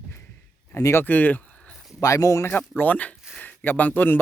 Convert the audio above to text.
อันนี้ก็คือ บ่ายโมงนะครับ ร้อน กับบางต้น